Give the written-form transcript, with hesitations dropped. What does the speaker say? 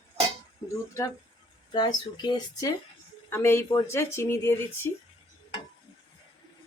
দুধটা প্রায় শুকিয়ে এসছে, আমি এই পর্যায়ে চিনি দিয়ে দিচ্ছি।